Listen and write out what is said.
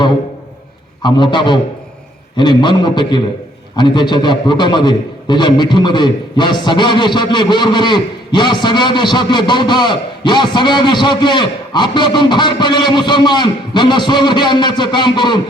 भाऊ, हा मोठा भाऊ, याने मन मोठं केलं आणि त्याच्या त्या पोटामध्ये, त्याच्या मिठीमध्ये या सगळ्या देशातले गोरगरीब, या सगळ्या देशातले बौद्ध, या सगळ्या देशातले आपल्यातून बाहेर पडलेले मुसलमान, त्यांना स्वगृही आणण्याचं काम करून.